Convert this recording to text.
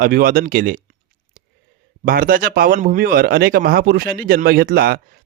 अभिवादन केले. भारताच्या पावनभूमीवर अनेक महापुरुषांनी जन्म घेतला.